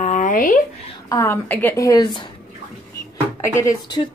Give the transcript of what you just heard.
I get his tooth.